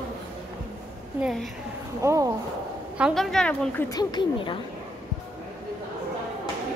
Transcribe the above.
네. 방금 전에 본 그 탱크입니다.